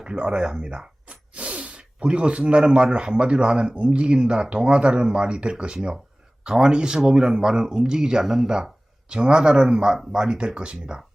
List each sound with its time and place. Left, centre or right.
0.0 s speech: centre